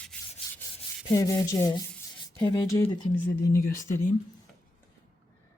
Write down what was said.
PVC. PVC'yi de temizlediğini göstereyim.